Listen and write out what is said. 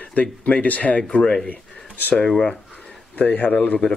They made his hair grey, so they had a little bit of